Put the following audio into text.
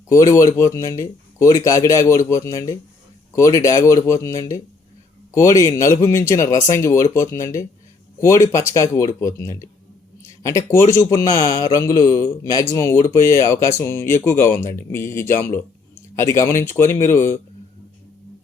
కోడి ఓడిపోతుందండి, కోడి కాకిడాగ ఓడిపోతుందండి, కోడి డాగ ఓడిపోతుందండి, కోడి నలుపు మించిన రసంగి ఓడిపోతుందండి, కోడి పచ్చకాకి ఓడిపోతుందండి. అంటే కోడి చూపున్న రంగులు మ్యాక్సిమం ఓడిపోయే అవకాశం ఎక్కువగా ఉందండి మీ ఈ జామ్లో. అది గమనించుకొని మీరు.